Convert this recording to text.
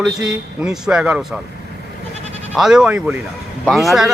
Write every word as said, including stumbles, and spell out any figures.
বলেছি উনিশশো এগারো সাল, আদেও আমি বলি না। বাঙালি।